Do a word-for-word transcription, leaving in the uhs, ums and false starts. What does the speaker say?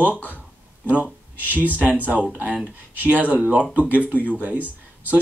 Work, you know, she stands out and she has a lot to give to you guys. So.